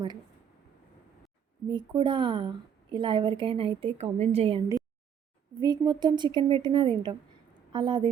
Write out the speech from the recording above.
మరి మీకు కూడా ఇలా ఎవరికైనా అయితే కామెంట్ చేయండి. వీక్ మొత్తం చికెన్ పెట్టినా తింటాం. అలా.